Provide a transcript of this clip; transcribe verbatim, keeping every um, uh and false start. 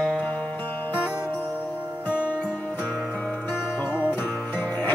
Oh.